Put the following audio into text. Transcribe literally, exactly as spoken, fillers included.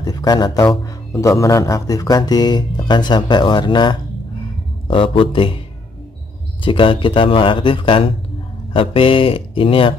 Aktifkan atau untuk menonaktifkan ditekan sampai warna e, putih. Jika kita mengaktifkan, H P ini.